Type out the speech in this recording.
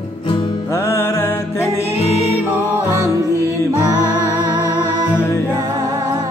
Para kanimo ang himaya.